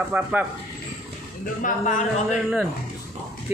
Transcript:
Pap, pap. Lươn, lươn, lươn, lươn.